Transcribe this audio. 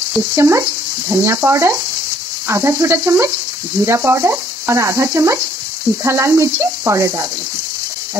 1 चम्मच धनिया पाउडर, आधा छोटा चम्मच जीरा पाउडर और आधा चम्मच तीखा लाल मिर्ची पाउडर डाल रही हूँ।